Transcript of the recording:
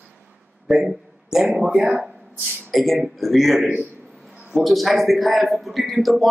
Then हो गया again rearing. वो जो साइज दिखाया, if you put it in the